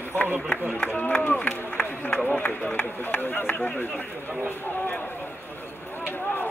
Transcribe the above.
Všichni załapie, to.